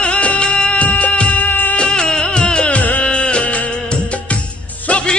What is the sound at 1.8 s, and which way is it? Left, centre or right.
Music, left.